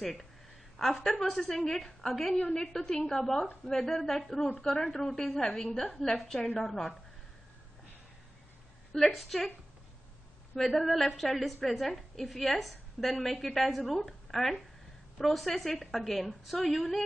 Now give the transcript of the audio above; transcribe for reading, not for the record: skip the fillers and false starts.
It. After processing it, again you need to think about whether that root, current root is having the left child or not. Let's check whether the left child is present. If yes, then make it as root and process it again. So you need